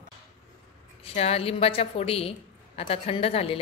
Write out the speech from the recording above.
ह्या लिंबाच्या फोडी आता थंड झालेल्या.